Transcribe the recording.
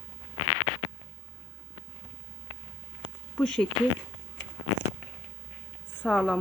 Bu şekil sağlam.